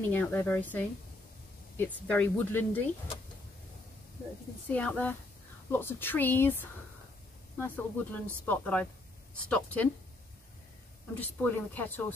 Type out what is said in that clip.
Out there very soon. It's very woodlandy. If you can see out there, lots of trees. Nice little woodland spot that I've stopped in. I'm just boiling the kettle